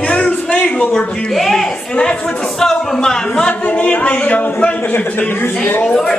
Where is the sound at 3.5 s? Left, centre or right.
Left.